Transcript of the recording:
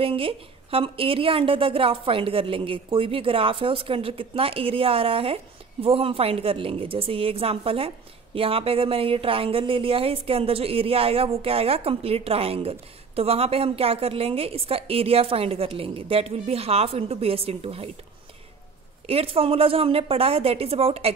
करेंगे हम area under the graph find कर लेंगे। कोई भी ग्राफ है उसके अंडर कितना एरिया आ रहा है वो हम फाइंड कर लेंगे। जैसे ये एग्जांपल है, यहाँ पे अगर मैंने ये ट्रायंगल ले लिया है, इसके अंदर जो एरिया आएगा वो क्या आएगा, कंप्लीट ट्रायंगल। तो वहाँ पे हम क्या कर लेंगे, इसका एरिया फाइंड कर लेंगे। That will be half into base into height. Eighth formula जो हमने पढ़ा है that is about.